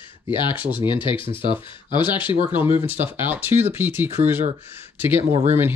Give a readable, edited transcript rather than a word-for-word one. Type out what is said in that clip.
The axles and the intakes and stuff. I was actually working on moving stuff out to the PT Cruiser to get more room in here.